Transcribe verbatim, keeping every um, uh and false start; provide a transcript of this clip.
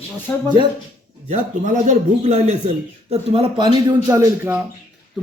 ज्या ज्या तुम्हाला जर भूक लागली असेल तर तुम्हाला पाणी देऊन चालेल का?